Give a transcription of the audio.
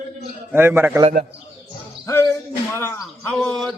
હે મારા કલાદા. હે મારા.